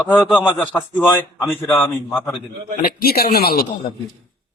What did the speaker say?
যথাযথ আমার যা শাস্তি হয় আমি সেটা আমি মাথা পেতে নিই। মানে কি কারণে মারলো তাহলে আপনি?